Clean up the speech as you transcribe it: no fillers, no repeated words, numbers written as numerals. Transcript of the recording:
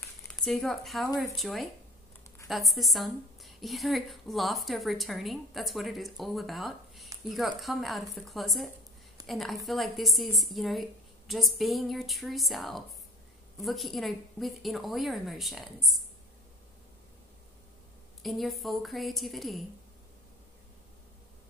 So you got power of joy. That's the sun. You know, laughter returning. That's what it is all about. You got come out of the closet. And I feel like this is, you know, just being your true self. Looking, you know, within all your emotions, in your full creativity.